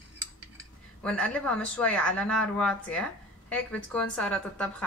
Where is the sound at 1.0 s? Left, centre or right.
Centre.